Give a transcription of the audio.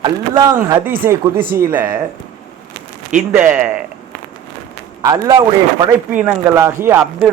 அல்லாஹ் ஹதீஸை குதிசியில் இந்த அல்லாஹ்வுடைய படைப்பீனங்களாகிய.